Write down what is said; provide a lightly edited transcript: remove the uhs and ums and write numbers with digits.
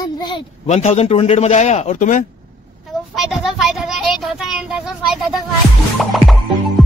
1200 मजा आया। और तुम्हें? 5000 5000 8000 9000 5000।